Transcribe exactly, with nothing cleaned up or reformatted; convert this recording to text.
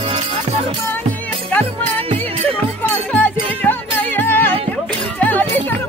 А гармонист, гармонист, рубаха зеленая, не в тебя ли.